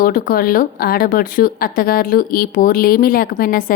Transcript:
తోటికోడలు, ఆడబడుచు, అత్తగారులు ఈ పోర్లేమీ లేకపోయినా సరే.